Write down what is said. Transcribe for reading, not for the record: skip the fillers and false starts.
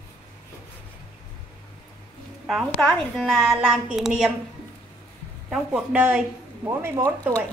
Còn không có thì là làm kỷ niệm trong cuộc đời 44 tuổi.